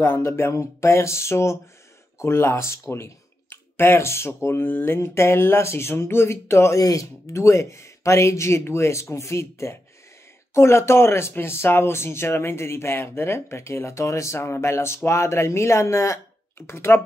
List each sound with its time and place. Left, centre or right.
0.2 s speech: left
6.8 s speech: left